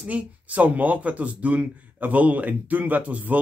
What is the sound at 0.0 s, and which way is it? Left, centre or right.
Speech, right.